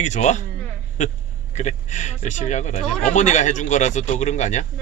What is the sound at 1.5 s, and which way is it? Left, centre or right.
Speech, left.